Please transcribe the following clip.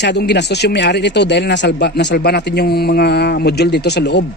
Masyadong ginastos yung may-ari nito dahil nasalba natin yung mga module dito sa loob.